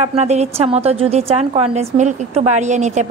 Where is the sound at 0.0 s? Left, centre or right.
Right.